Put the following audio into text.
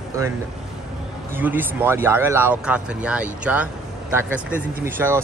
În Iulius Mall, iară, la o cafenea aici. Dacă sunteți din Timișoara, o